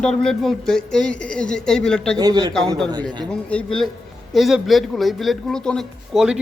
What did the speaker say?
Blade বলতে এই যে এই ব্লেডটাকে বোঝায় কাউন্টার ব্লেড। এবং এই ব্লেড, এই যে ব্লেডগুলো, এই ব্লেডগুলো তো অনেক কোয়ালিটি।